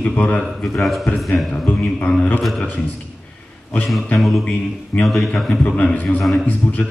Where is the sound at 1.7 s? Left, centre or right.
Left.